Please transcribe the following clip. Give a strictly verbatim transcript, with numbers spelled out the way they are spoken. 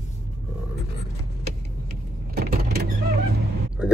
All right.